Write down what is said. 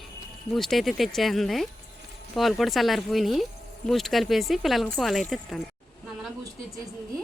Boost అయితే తెచ్చేసింది. పాలు కూడా చల్లారిపోయినాయి. బూస్ట్ కలిపేసి పిల్లలకు పాలు అయితే ఇస్తాను. నందన బూస్ట్ తెచ్చేసింది.